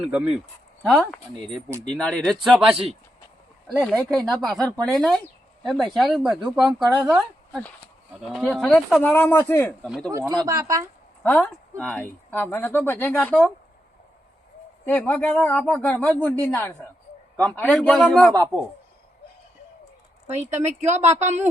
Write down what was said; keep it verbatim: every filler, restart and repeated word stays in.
ગમ્યું. હા. અને રે પૂંડી નાળી રેત છે પાછી. એટલે લઈ ખાઈ ના પાછળ પડે નહીં, એ બિચારી બધું કામ કરે છે. અરે, ખેતર જ તમારામાં છે. તમે તો મોનો. બાપા. હા. હા એ. હા, મને તો ભજન ગાતો તેમાં કહેતા આપણા ઘરમાં જ બુંદી નાળ છે. કમ્પ્લીટ બોલ છે મારા બાપો. ભાઈ, તમે કયો બાપા, હું.